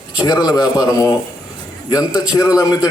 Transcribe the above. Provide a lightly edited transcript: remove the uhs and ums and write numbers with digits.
చీరల వ్యాపారము, ఎంత చీరలు అమ్మితే.